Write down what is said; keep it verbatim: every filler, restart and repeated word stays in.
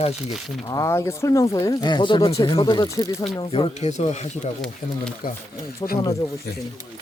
하시기 쉬우니까. 아, 이게 설명서예요? 더더더 네, 설명서 해놓은 채 더더더 거예요. 채비 설명서. 이렇게 해서 하시라고 해놓은 거니까. 네, 저도 하나 줘보시죠.